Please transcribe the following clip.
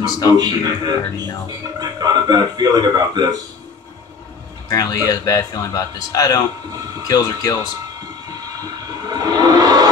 Stuff here. I already know. I've got a bad feeling about this. Apparently he has a bad feeling about this. I don't. Kills are kills.